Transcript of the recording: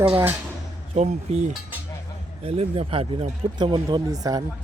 แต่ว่าชมฟรี อย่าลืมจะผ่านพี่น้องพุทธมณฑลอีสาน